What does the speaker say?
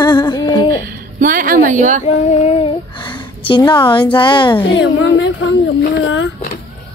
Nói ăn mà vừa. Chị nói sao? Mấy phong.